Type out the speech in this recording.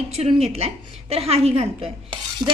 चिरून घेतलाय, तर हाही घालतोय. जर